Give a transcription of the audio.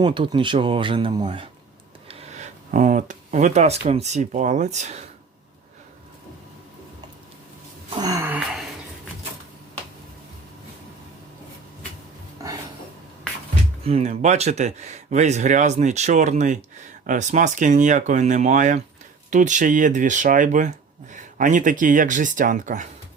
Тут нічого вже немає. От. Витаскуємо цей палець. Бачите, весь грязний, чорний, смазки ніякої немає. Тут ще є дві шайби. Вони такі, як жестянка.